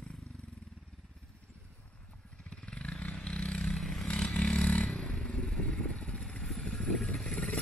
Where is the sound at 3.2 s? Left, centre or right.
Left.